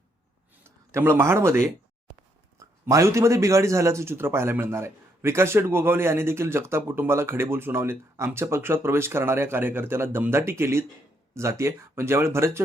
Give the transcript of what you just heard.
त्यामुळे महाडमध्ये महायुतीमध्ये बिघाडी झाल्याचं चित्र पाहायला मिळणार आहे. विकास शेठ गोगावले यांनी देखील जगताप कुटुंबाला खडेबोल सुनावलेत. आमच्या पक्षात प्रवेश करणाऱ्या कार्यकर्त्याला दमदाटी केली जाते, पण ज्यावेळी भरत